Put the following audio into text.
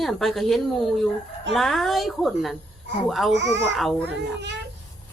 มไปก็เห็นหมู่อยู่หลายคนนั่น ผู้เอาผู้บ่เอานั่นน่ะ